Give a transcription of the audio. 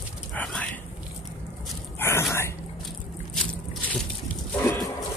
Where am I? Where am I?